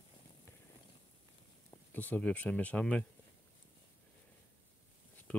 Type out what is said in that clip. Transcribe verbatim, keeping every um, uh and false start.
To sobie przemieszamy.